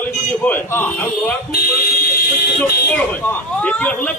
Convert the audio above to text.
ছোৱালীজনী হয় আৰু ল'ৰাটোৰ বয়স যদি 21 বছৰ তলৰ হয়, তেতিয়াহ'লে।